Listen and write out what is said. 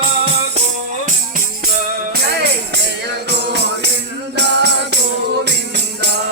Govinda. Jai Jaya Govinda Govinda.